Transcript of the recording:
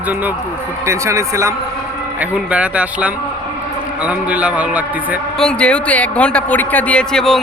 জন্য খুব টেনশনে ছিলাম, এখন বেড়াতে আসলাম, আলহামদুলিল্লাহ ভালো লাগতেছে। এবং যেহেতু 1 ঘন্টা পরীক্ষা দিয়েছি এবং।